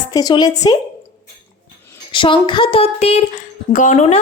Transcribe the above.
আসতে চলেছে। সংখ্যাতত্ত্বের গণনা।